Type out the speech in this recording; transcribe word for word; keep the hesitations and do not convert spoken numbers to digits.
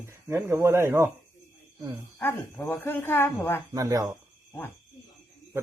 เงินก็บ่ได้เนาะอืม อันเพราะว่าครึ่งค่าเพราะว่า นั่นแล้ว โอ้ย